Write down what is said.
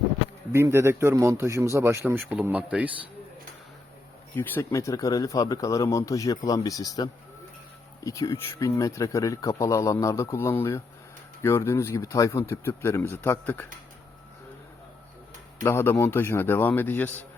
BİM dedektör montajımıza başlamış bulunmaktayız. Yüksek metrekareli fabrikalara montajı yapılan bir sistem. 2-3 bin metrekarelik kapalı alanlarda kullanılıyor. Gördüğünüz gibi Tayfun tüp tüplerimizi taktık. Daha da montajına devam edeceğiz.